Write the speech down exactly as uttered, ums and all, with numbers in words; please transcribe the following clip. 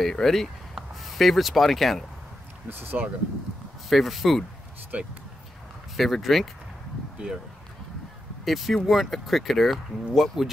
Ready? Favorite spot in Canada? Mississauga. Favorite food? Steak. Favorite drink? Beer. If you weren't a cricketer, what would